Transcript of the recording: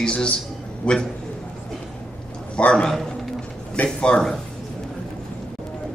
With pharma, big pharma.